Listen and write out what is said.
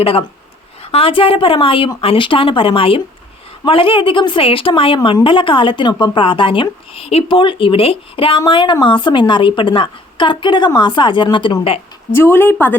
കർക്കിടകം ആചാരപരമായും അനുഷ്ഠാനപരമായും വളരെയധികം ശ്രേഷ്ഠമായ മണ്ഡലകാലത്തിനൊപ്പം പ്രാധാന്യം ഇപ്പോൾ ഇവിടെ രാമായണ മാസം എന്നറിയപ്പെടുന്ന കർക്കിടക മാസാചരണത്തിനുണ്ട്. ജൂലൈ